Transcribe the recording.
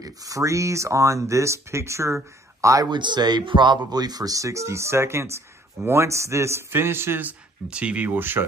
Freeze on this picture, I would say probably for 60 seconds. Once this finishes, the TV will shut.